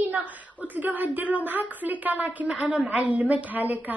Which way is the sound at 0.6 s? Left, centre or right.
Right.